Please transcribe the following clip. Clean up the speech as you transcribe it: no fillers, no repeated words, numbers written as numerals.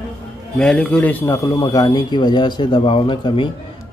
Molecule इस नकलो मकानी की वजह से दबाव में कमी।